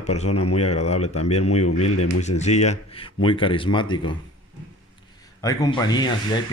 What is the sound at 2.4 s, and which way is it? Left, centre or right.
Speech, left.